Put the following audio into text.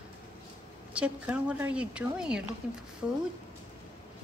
Jet girl, what are you doing? You're looking for food?